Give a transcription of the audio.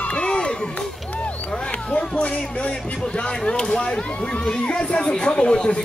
Big! All right, 4.8 million people dying worldwide. You guys had some trouble with this.